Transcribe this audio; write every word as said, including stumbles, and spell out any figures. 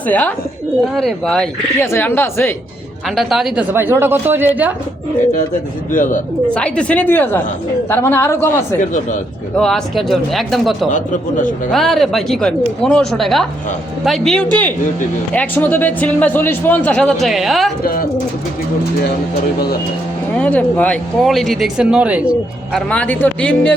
আছে, হ্যাঁ? আরে ভাই, কি আছে? আন্ডা আছে, আন্ডা তা দিতেছে ভাই। জোড়াটা কত হয়েছে এটা? এটা চাইতেছি দুই হাজার। চাইতেছেন দুই হাজার, তার মানে আরো কম আছে। আজকের জন্য, আজকের। ও, আজকের জন্য একদম কত? মাত্র পনেরোশো টাকা। আরে ভাই, কি কয়, পনেরোশো টাকা? হ্যাঁ। তাই beauty. Beauty, beauty. এক সময় তো বেচছিলেন ভাই চল্লিশ পঞ্চাশ হাজার টাকায়, হ্যাঁ? এটা বিক্রি করছি, এখন তার ওই বাজার নাই। আরে ভাই, কোয়ালিটি দেখছেন নরের, আর মা দি তো ডিম নিয়ে।